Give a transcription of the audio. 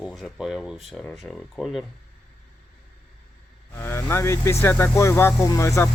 Вже появився рожевий колір. Навіть після такої вакуумної